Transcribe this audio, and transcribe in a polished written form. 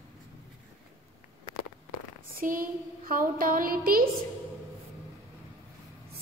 See how tall it is.